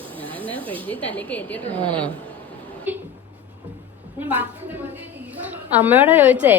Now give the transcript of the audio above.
ഞാൻ ഫ്രിഡ്ജിൽ തല്ലി കയറ്റിയിട്ടുണ്ട്. അമ്മയോട് ചോദിച്ചേ.